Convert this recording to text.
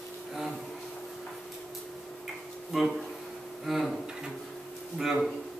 B. B.